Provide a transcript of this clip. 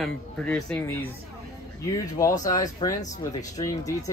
I'm producing these huge wall-size prints with extreme detail.